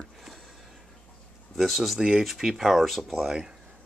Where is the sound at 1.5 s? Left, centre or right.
Centre.